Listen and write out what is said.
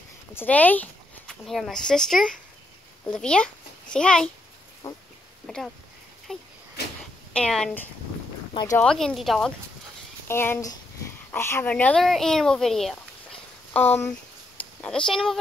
And today, I'm here with my sister, Olivia. Say hi. Oh, my dog. Hi. And my dog, Indie Dog. And I have another animal video. Now this animal